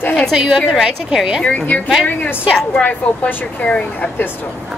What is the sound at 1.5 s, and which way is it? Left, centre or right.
Speech, left.